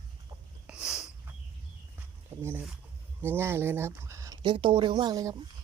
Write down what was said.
แบบนี้นะครับง่ายๆเลยนะครับเลี้ยงโตเร็วมากเลยครับ